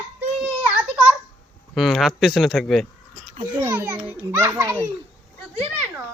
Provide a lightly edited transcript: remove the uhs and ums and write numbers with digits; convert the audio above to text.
তুই হাতি কর। হাত পেছনে থাকবে। বল।